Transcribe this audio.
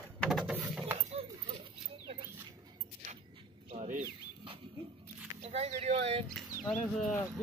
अरे। तो कई करियो है? अरे सर।